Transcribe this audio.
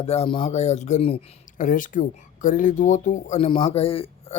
આ મહાકાય અજગરનું રેસ્ક્યુ કરી લીધું હતું અને મહાકાય.